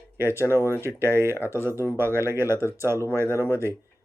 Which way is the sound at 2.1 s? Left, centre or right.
Right.